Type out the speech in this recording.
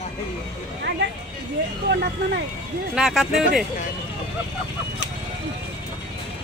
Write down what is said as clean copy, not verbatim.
तोंडात नाही. नाकात नाही दे.